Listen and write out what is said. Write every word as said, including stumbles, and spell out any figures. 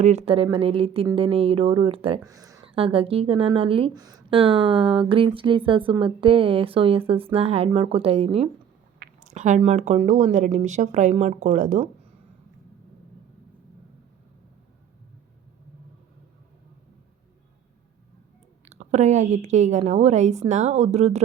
ಇರ್ತಾರೆ ಮನೇಲಿ, ತಿಂದೇ ಇರೋರು ಇರ್ತಾರೆ. ಹಾಗಾಗಿ ಈಗ ನಾನು ಅಲ್ಲಿ green chilli sauce ಮತ್ತು ಸೋಯಾ ಸಾಸನ್ನ ಆ್ಯಡ್ ಮಾಡ್ಕೋತಾ ಇದ್ದೀನಿ. ಆ್ಯಡ್ ಮಾಡಿಕೊಂಡು ಒಂದೆರಡು ನಿಮಿಷ ಫ್ರೈ ಮಾಡ್ಕೊಳ್ಳೋದು. ಫ್ರೈ ಆಗಿದ್ದಕ್ಕೆ ಈಗ ನಾವು ರೈಸ್ನ ಉದುರುದ್ರ.